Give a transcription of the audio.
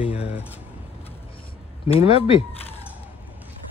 नींद में अब भी।